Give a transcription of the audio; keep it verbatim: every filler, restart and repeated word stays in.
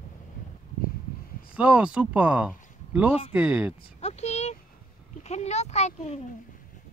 So, super. Los geht's. Okay, wir können losreiten.